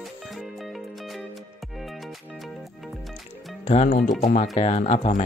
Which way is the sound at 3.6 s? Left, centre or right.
Left.